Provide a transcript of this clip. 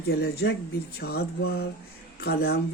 Gelecek bir kağıt var, kalem.